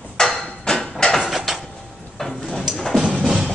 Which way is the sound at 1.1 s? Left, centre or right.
Centre.